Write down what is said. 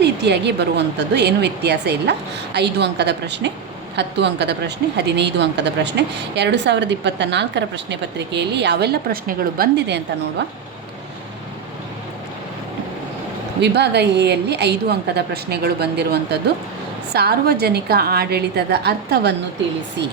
ರೀತಿಯಾಗಿ ಬರುವಂಥದ್ದು, ಏನು ವ್ಯತ್ಯಾಸ ಇಲ್ಲ. 5 ಅಂಕದ ಪ್ರಶ್ನೆ, 10 ಅಂಕದ ಪ್ರಶ್ನೆ, 15 ಅಂಕದ ಪ್ರಶ್ನೆ. 2024ರ ಪ್ರಶ್ನೆ ಪತ್ರಿಕೆಯಲ್ಲಿ ಯಾವೆಲ್ಲ ಪ್ರಶ್ನೆಗಳು ಬಂದಿದೆ ಅಂತ ನೋಡುವ. ವಿಭಾಗ ಎಯಲ್ಲಿ 5 ಅಂಕದ ಪ್ರಶ್ನೆಗಳು ಬಂದಿರುವಂಥದ್ದು. ಸಾರ್ವಜನಿಕ ಆಡಳಿತದ ಅರ್ಥವನ್ನು ತಿಳಿಸಿ.